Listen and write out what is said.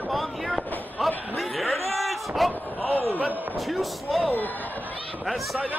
Bomb here. Up, leaping. There it is. Up. Oh. But too slow. As Sydal.